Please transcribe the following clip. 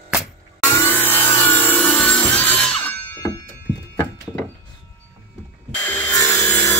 (no speech)